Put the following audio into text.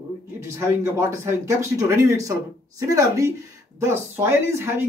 It is having, water is having capacity to renew itself. Similarly, the soil is having